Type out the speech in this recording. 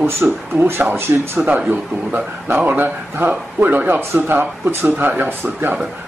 不是不小心吃到有毒的，然后呢，他为了要吃它，不吃它要死掉的。